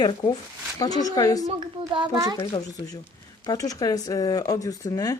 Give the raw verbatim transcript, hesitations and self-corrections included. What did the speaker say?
Cukierków. Paczuszka jest... Mogę budować? Poczekaj, dobrze, Zuziu. Paczuszka jest y, od Justyny.